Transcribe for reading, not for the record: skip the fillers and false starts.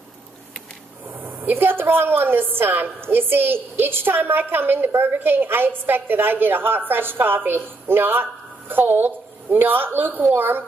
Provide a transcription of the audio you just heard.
You've got the wrong one this time. You see, each time I come into Burger King, I expect that I get a hot, fresh coffee, not cold, not lukewarm.